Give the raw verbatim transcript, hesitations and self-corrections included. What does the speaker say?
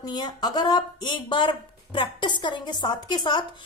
नहीं है। अगर आप एक बार प्रैक्टिस करेंगे साथ के साथ।